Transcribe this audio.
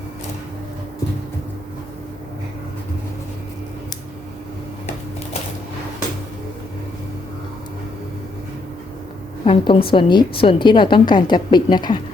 วางตรงส่วนนี้ส่วนที่เราต้องการจะปิดนะคะ